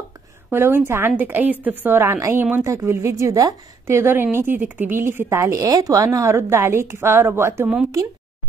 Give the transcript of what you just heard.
ولو انت عندك اي استفسار عن اي منتج في الفيديو ده تقدري ان انت تكتبيلي في التعليقات وأنا هرد عليكي في أقرب وقت ممكن.